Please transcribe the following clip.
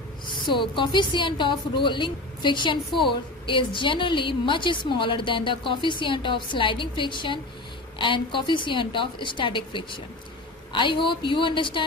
So coefficient of rolling friction force is generally much smaller than the coefficient of sliding friction and coefficient of static friction. I hope you understand.